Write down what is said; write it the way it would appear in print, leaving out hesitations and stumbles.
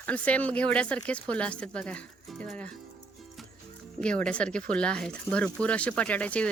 आणि सेम घेवड्यासारखेच फुलं असतात बघा. हे बघा, घेवड्यासारखी फुलं आहेत भरपूर अशी पटाट्याची.